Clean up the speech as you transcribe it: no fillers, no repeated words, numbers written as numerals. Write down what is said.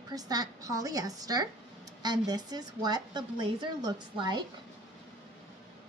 Polyester, and this is what the blazer looks like.